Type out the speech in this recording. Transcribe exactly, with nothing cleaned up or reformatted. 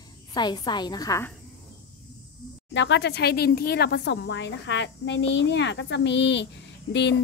ใส่ใส่นะคะ เราก็จะใช้ดินที่เราผสมไว้นะคะ ในนี้เนี่ยก็จะมีดิน